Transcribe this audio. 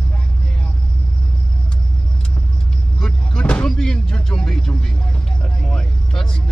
Good Jumby and Jumby. That's mine. That's